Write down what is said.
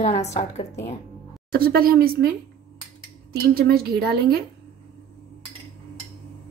बनाना start करते हैं। सबसे पहले हम इसमें 3 चम्मच घी डालेंगे।